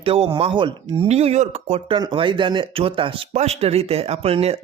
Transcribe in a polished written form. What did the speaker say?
તેવો માહોલ New York cotton વાયદાને જોતા સ્પષ્ટ રીતે આપણને.